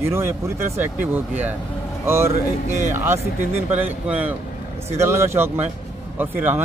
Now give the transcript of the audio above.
गिरोह ये पूरी तरह से एक्टिव हो गया है और आज से 3 दिन पहले शीतलनगर चौक में और फिर रामा।